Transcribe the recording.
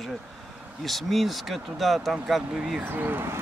И с Минска туда, там как бы их.